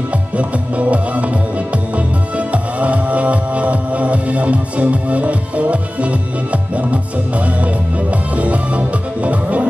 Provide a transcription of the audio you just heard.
Yo tengo hambre de ti. Ay, mi alma se muere por ti, mi alma se muere por ti, por ti.